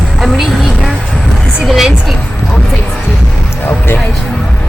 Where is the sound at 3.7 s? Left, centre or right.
Left.